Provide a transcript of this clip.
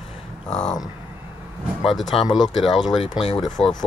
By the time I looked at it, I was already playing with it for